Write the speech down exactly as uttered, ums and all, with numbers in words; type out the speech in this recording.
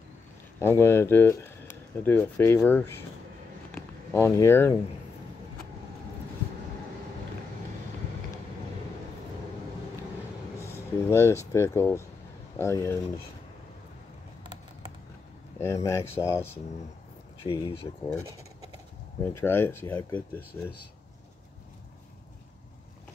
I'm going to do, do a favor on here and see lettuce, pickles, onions, and mac sauce and cheese, of course. I'm gonna try it, see how good this is.